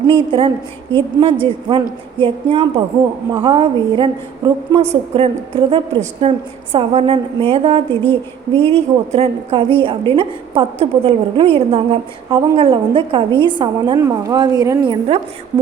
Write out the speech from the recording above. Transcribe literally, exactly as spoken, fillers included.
அக்னித்திரன், இத்மஜிஹ்வன், யக்ஞாபகு, மகாவீரன், ருக்மசுக்ரன், கிருதபிருஷ்ணன், சவணன், மேதாதிதி, வீதிஹோத்திரன், கவி அப்படின்னு பத்து புதல்வர்களும் இருந்தாங்க. அவங்களில் வந்து கவி, சவணன், மகாவீரன் என்ற.